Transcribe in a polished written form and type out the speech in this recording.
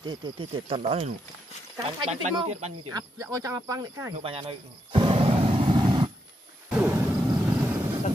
ទេទេទេទេតដល់ហើយនោះ កាយកាយតិចមក បាញ់មួយទៀត អាប់យកចាំប៉ាំងនេះកាយ នោះបាញ់អានៅ។